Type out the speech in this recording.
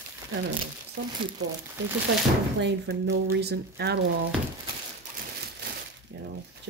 I don't know. Some people, they just like to complain for no reason at all. You know,